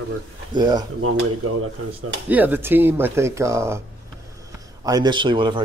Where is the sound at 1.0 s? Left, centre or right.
Right.